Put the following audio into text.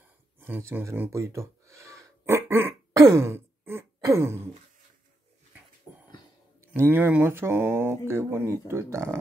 Se me salió un pollito. Niño hermoso, qué bonito está.